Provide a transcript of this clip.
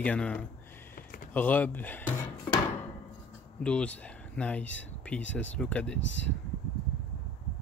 Gonna rub those nice pieces. Look at this.